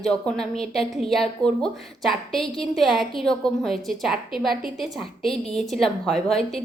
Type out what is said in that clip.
যখন আমি এটা ক্লিয়ার করব, চারটেই কিন্তু একই রকম হয়েছে। চারটে বাটিতে চারটেই দিয়েছিলাম, ভয় ভয়তে।